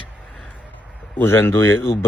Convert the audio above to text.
Urzęduje.